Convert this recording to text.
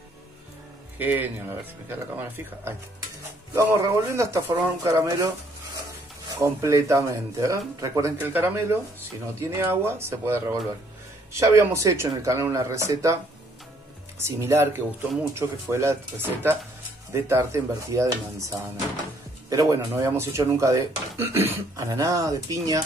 Genial, a ver si me queda la cámara fija. Ahí está. Lo vamos revolviendo hasta formar un caramelo completamente, ¿eh? Recuerden que el caramelo, si no tiene agua, se puede revolver. Ya habíamos hecho en el canal una receta similar que gustó mucho, que fue la receta de tarta invertida de manzana. Pero bueno, no habíamos hecho nunca de ananá, de piña.